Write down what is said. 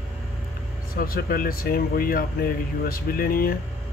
सबसे पहले सेम वही आपने एक USB लेनी है।